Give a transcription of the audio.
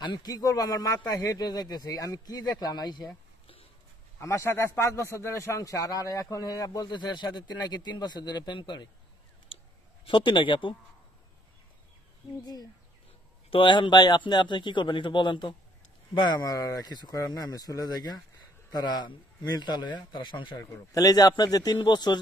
আমি কি করবো, আমার মাথা হেট হয়ে যাইতেছে। আমি কি দেখলাম আইসা, আমার সাথে আজ 5 বছর ধরে সংসার, আর এখন এরা বলতেছে এর সাথে নাকি 3 বছর ধরে প্রেম করে। সত্যি নাকি আপু? জি। তো এখন ভাই আপনি কি করবেন একটু বলেন তো। ভাই আমার আর কিছু করার না, আমি চলে যাই গিয়া, তারা মিলতা লইয়া তারা সংসার করুক। তাহলে এই যে আপনার যে 3 বছর।